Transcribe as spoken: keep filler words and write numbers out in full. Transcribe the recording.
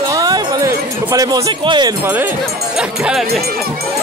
Ai, eu falei, eu falei pra você correr, não falei? A cara dele.